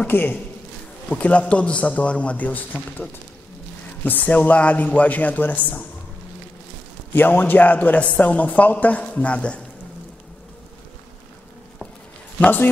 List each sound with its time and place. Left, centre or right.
0.0 s a man's voice: left
1.1 s a man's voice: left
7.2 s a man's voice: left